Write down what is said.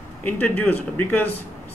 Introduced because